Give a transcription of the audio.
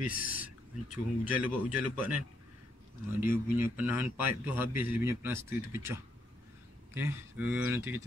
Habis hancur, hujan lebat, hujan lebat kan. Dia punya penahan pipe tu habis, dia punya plaster tu pecah. Okay, so nanti kita